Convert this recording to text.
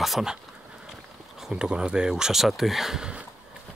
La zona, junto con las de Ususate.